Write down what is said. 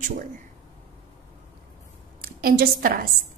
And just trust.